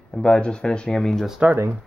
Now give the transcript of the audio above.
And by just finishing, I mean just starting.